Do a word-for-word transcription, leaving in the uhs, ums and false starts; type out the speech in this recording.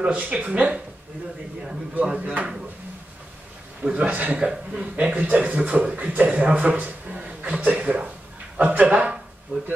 쉽게 풀면 의도되지 않은 의도하지 않은 것. 의도하지 않으니까 그냥 글자 그대로 풀어보세요. 글자 그대로 한번 풀어보세요. 글자 그대로. 어쩌다? 어쩌.